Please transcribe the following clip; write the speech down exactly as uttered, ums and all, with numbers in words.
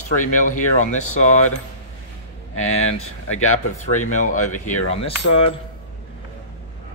Three mil here on this side, and a gap of three mil over here on this side.